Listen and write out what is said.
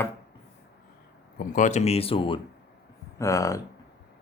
ผมก็จะมีสูตร